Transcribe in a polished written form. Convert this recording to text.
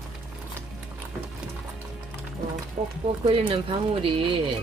꼭꼭 거리는 방울이.